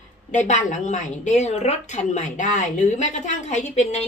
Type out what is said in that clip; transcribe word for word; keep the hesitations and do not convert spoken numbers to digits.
ได้บ้านหลังใหม่ ได้รถคันใหม่ได้ หรือแม้กระทั่งใครที่เป็นนาย